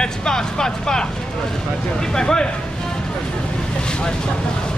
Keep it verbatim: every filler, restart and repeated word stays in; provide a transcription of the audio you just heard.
一百，一百，一百啦，一百块。